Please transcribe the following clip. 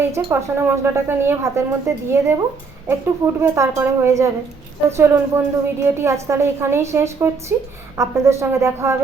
এই যে কষানো মশলাটাকে নিয়ে ভাতের মধ্যে দিয়ে দেবো, একটু ফুটবে তারপরে হয়ে যাবে। তো চলুন বন্ধু, ভিডিওটি আজ তাহলে এখানেই শেষ করছি। আপনাদের সঙ্গে দেখা হবে।